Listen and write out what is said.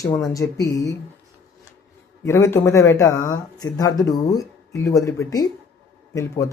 ఉందని చెప్పి 29వ ఏట సిద్ధార్థుడు ఇల్లు వదిలిపెట్టి వెళ్ళిపోతాడు.